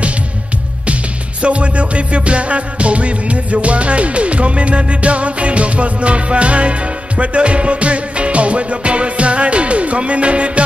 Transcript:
So whether if you're black or even if you're white, coming at the dance, you no fuss, no fight. Whether hypocrite or whether parasite, coming at the